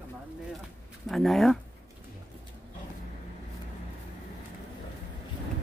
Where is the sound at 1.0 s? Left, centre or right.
Centre.